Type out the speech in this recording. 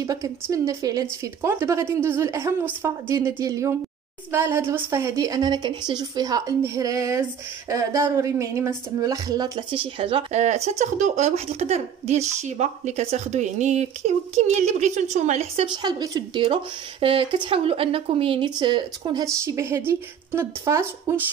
كنتمنى فعلا تفيدكم. دابا غادي ندوزو لأهم وصفه ديالنا ديال اليوم. بالنسبة لهاد الوصفة هذه اننا كنحتاجو فيها المهراز، ضروري يعني ما نستعملوا لا خلاط لا حتى شي حاجة. تاخذوا واحد القدر ديال الشيبة اللي كتاخذوا يعني الكمية اللي بغيتو نتوما على حساب شحال بغيتو ديروا. كتحاولوا انكم يعني تكون هاد الشيبة هذه تنظفات.